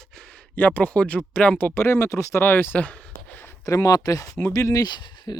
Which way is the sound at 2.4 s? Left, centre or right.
Left.